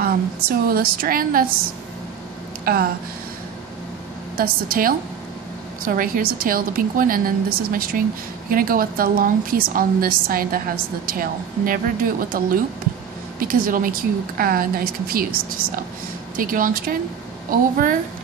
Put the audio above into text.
So the strand that's the tail. So right here's the tail, the pink one, and then this is my string. You're going to go with the long piece on this side that has the tail. Never do it with the loop because it'll make you guys confused. So take your long strand over.